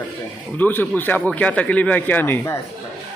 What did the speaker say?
दूर से पूछते हैं आपको क्या तकलीफ है क्या नहीं। बस।